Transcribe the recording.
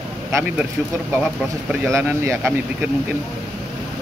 Kami bersyukur bahwa proses perjalanan ya kami pikir mungkin.